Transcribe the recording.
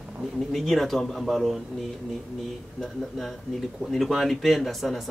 Ni jina tu ambalo nilikuwa nalipenda sana.